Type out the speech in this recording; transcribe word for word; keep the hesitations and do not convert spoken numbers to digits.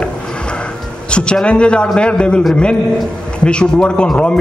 So challenges are there, they will remain. We should work on raw